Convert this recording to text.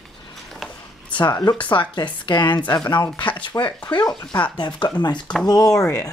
So it looks like they're scans of an old patchwork quilt, but they've got the most glorious